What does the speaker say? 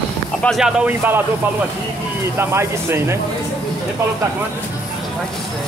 Rapaziada, o embalador falou aqui que dá mais de 100, né? Ele falou que dá quanto? Mais de 100.